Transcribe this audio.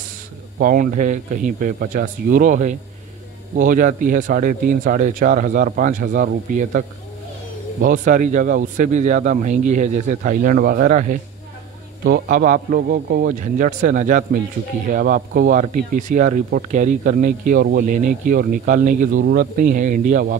Pound है, कहीं पे 50 यूरो है, वो हो जाती है 3,500, 4,500, 5,000 रुपये तक। बहुत सारी जगह उससे भी ज़्यादा महंगी है, जैसे थाईलैंड वगैरह है। तो अब आप लोगों को वो झंझट से निजात मिल चुकी है। अब आपको वो RT-PCR report carry करने की और वो लेने की और निकालने की ज़रूरत नहीं है। इंडिया।